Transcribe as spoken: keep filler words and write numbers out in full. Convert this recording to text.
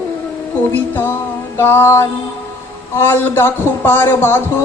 কবিতা, গান, আলগা খোপার বাঁধন।